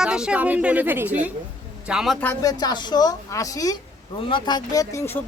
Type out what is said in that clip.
বাংলাদেশে home delivery. জামা থাকবে 480, রন্না থাকবে 300।